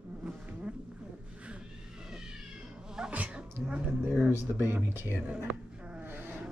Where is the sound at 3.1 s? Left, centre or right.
Right.